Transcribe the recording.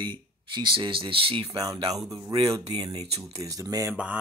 She says that she found out who the real DNA Truth is, the man behind.